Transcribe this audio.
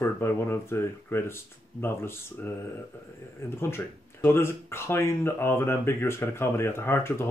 By one of the greatest novelists in the country. So there's a kind of an ambiguous kind of comedy at the heart of the